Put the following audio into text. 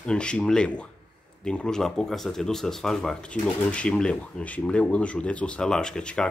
În Șimleu. Din Cluj-Napoca să te duci să-ți faci vaccinul în Șimleu. În Șimleu, în județul Sălaj, căci că